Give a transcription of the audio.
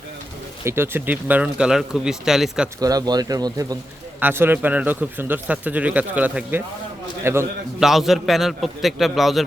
এটা হচ্ছে deep maroon colour, খুবই স্টাইলিশ কাজ করা বডিটার মধ্যে এবং আঁচলের প্যানেলটাও খুব সুন্দর সাচ্চা জরির কাজ করা থাকবে এবং ব্লাউজের প্যানেল, প্রত্যেকটা ব্লাউজের।